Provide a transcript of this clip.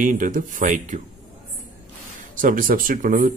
Bன்றது 5q. So அப்படி substitute பண்ணது.